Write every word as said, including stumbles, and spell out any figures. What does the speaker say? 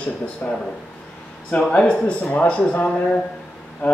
Of this fabric. So I just threw some washers on there.